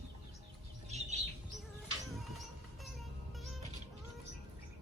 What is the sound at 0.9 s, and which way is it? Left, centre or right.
Bird, right.